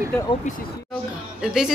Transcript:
The office is This.